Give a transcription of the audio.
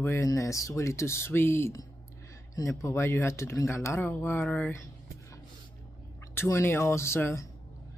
And it's really too sweet. And the provide you have to drink a lot of water. 20 also.